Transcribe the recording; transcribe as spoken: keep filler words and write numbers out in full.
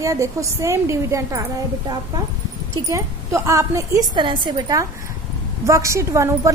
गया, देखो same dividend आ रहा है बेटा आपका, ठीक है। तो आपने इस तरह से बेटा वर्कशीट वन ऊपर।